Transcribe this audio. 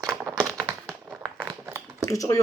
Gusto ko yung